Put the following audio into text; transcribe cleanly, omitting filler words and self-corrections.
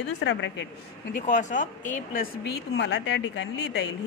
दुसरा ब्रॅकेट, म्हणजे cos of A plus B तुम्हाला त्या ठिकाणी लिहिता येईल.